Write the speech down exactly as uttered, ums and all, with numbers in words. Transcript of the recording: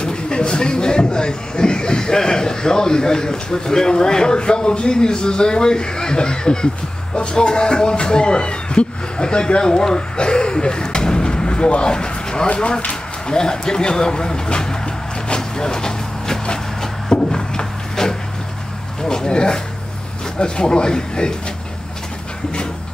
Didn't change anything. No, you guys got to switch it. We're a couple of geniuses, ain't we? Let's go round once more. I think that'll work. Go out. All right, Norm? Yeah, give me a little room. Let's get it. Yeah, that's more like it.